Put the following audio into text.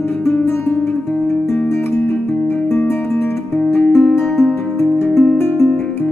(no speech)